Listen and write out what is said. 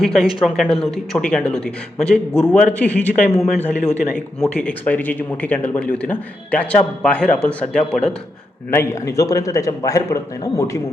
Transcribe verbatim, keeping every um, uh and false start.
ही काही strong candle नव्हती, छोटी कॅन्डल होती. म्हणजे गुरुवारची ही जी काही मुवमेंट झालेली होती ना, एक मोठी एक्सपायरीची जी मोठी कॅन्डल बनली होती ना, त्याच्या बाहेर आपण सध्या पडत नाही. आणि जोपर्यंत त्याच्या बाहेर पडत नाही ना मोठी मुवमेंट.